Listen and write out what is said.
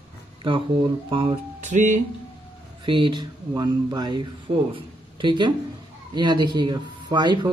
का whole power 3 फिर 1/4, ठीक है। यहाँ देखिएगा 5 हो।